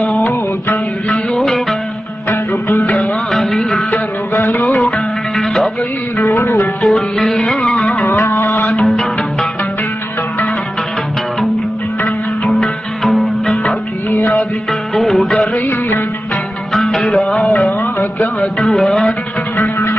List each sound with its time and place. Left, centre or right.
0.0 s music: centre
3.0 s music: centre
3.9 s a sound: left
4.5 s music: centre
6.3 s music: left
6.8 s music: centre
8.1 s music: left
8.6 s music: centre
12.4 s music: centre
14.2 s music of bollywood: centre
16.7 s music: centre